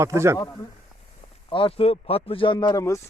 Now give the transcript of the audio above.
Patlıcan. Artı patlıcanlarımız.